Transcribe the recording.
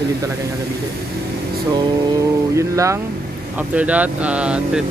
Talaga yung gagamitin. So, yun lang. After that, treat.